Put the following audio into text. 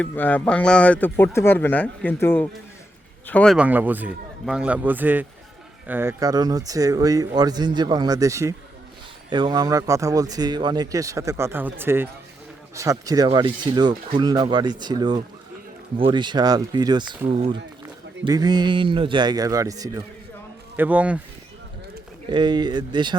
বাংলা হয়তো পড়তে পারবে না, কিন্তু সবাই বাংলা বোঝে, বাংলা বোঝে। কারণ হচ্ছে ওই অরিজিন যে বাংলাদেশি। এবং আমরা কথা বলছি, অনেকের সাথে কথা হচ্ছে। সাতক্ষীরা বাড়ি ছিল, খুলনা বাড়ি ছিল, বরিশাল, পিরোজপুর, বিভিন্ন জায়গায় বাড়ি ছিল। এবং এই দেশান্তর।